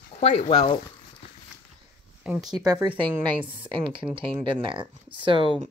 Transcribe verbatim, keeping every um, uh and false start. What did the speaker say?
quite well and keep everything nice and contained in there. So